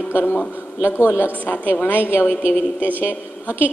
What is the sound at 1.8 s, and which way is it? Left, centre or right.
A woman's voice, left.